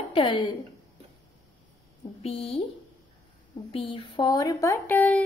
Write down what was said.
Bottle. B, B for bottle.